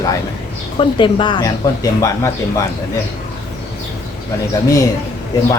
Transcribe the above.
หลายไหม คนเต็มบ้าน แม่นคนเต็มบ้านมาเต็มบ้านซั่นเด้ บัดนี้ก็มีเต็มบ้า